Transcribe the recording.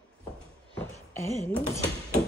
And